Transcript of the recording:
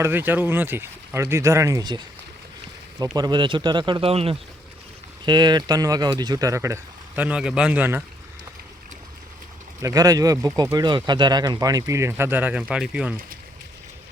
અડધી ચરવું નથી, અડધી ધરાણ્યું છે. બપોરે બધા છૂટા રખડતા હોય ને, છે 3 વાગ્યા સુધી છૂટા રખડે. 3 વાગે બાંધવાના, એટલે ઘરે જ હોય. ભૂકો પડ્યો હોય, ખાધા રાખે ને પાણી પી લે, ખાધા રાખે ને પાણી પીવાનું.